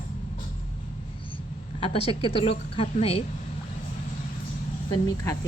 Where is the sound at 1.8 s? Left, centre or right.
Left.